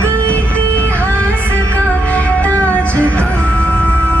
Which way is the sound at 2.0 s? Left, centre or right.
Left.